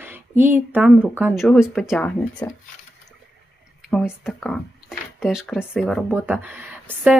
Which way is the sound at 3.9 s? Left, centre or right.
Centre.